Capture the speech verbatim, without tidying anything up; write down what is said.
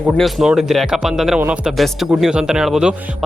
Good news ನೋಡಿದ್ರೆ. ಯಾಕಪ್ಪ ಅಂತಂದರೆ one of the best good news ಅಂತಲೇ ಹೇಳ್ಬೋದು.